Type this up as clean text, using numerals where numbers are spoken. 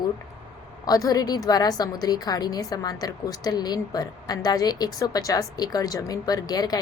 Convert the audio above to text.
Port authority દ્વારા સમુદ્રી ખાડીને સમાંતર કોસ્ટલ લેન પર અંદાજે 150 એકર જમીન પર ગેરકાયદેસર.